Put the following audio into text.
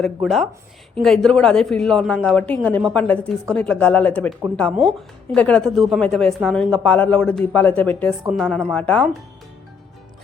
కూడా. ఇంకా ఇద్దరు కూడా అదే ఫీల్డ్లో ఉన్నాం కాబట్టి ఇంకా నిమ్మ పండు అయితే తీసుకొని ఇట్లా గల్లాలు అయితే పెట్టుకుంటాము. ఇంకా ఇక్కడైతే ధూపం అయితే వేస్తున్నాను. ఇంకా పార్లర్లో కూడా దీపాలు అయితే పెట్టేసుకున్నాను అనమాట.